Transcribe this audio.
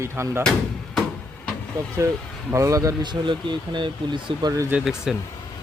ঠান্ডা। সবচেয়ে ভালো লাগার বিষয় হলো কি, এখানে পুলিশ সুপারের যে দেখছেন।